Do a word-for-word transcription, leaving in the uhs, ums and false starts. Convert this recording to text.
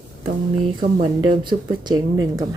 ตรงนี้ก็เหมือนเดิมซุปเปอร์เจ๋งหนึ่งกับ